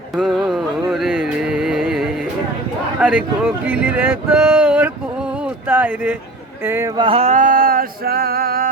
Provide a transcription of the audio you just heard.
রে রে, আরে কোকিল রে তোর কোথায় রে এ বাসা।